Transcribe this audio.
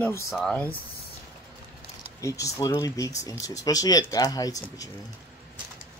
Of sauce, it just literally bakes into it, especially at that high temperature.